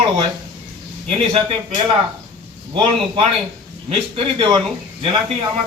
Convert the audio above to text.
હોય એની સાથે પહેલાં ગોળનું પાણી મિક્સ કરી દેવાનું, જેનાથી આમાં.